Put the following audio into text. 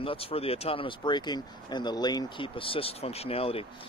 That's for the autonomous braking and the lane keep assist functionality.